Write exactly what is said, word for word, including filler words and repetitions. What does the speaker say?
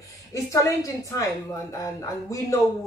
It's challenging time, and, and, and we know.